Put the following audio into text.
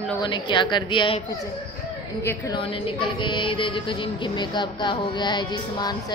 इन लोगों ने क्या कर दिया है, फिर से इनके खिलौने निकल गए। इधर देखो जी, इनके मेकअप का हो गया है जी सामान।